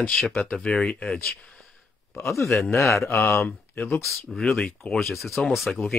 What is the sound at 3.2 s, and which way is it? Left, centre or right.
Speech, centre.